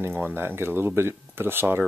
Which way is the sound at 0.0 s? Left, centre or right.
Right.